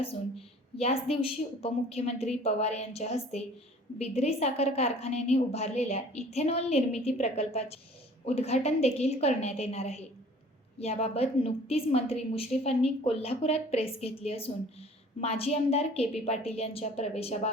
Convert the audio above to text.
असून याच दिवशी उपमुख्यमंत्री पवार यांच्या हस्ते बिद्री साखर कारखान्याने उभारलेल्या इथेनॉल निर्मिती प्रकल्पाचे उद्घाटन देखील करण्यात येणार आहे. याबाबत नुकतीच मंत्री मुश्रीफांनी कोल्हापुरात प्रेस घेतली असून माजी आमदार के. पी. पाटील यांच्या प्रवेशाबाबत.